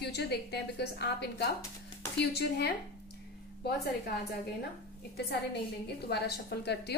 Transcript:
Future देखते हैं, because आप इनका फ्यूचर हैं। बहुत सारे कार्ड्स आ गए ना, इतने सारे नहीं लेंगे, दोबारा शफल करती हूँ।